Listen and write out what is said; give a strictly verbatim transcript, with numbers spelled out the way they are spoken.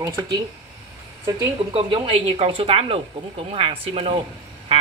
Con số chín, số chín cũng con giống y như con số tám luôn, cũng cũng hàng Shimano.